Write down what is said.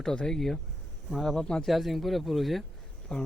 થઈ ગયો. મારા પપ્પા ચાર્જિંગ પૂરેપૂરું છે પણ.